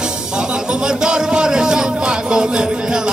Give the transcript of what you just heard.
বাবা তোমার দরবারে সব পাগলের খেলা।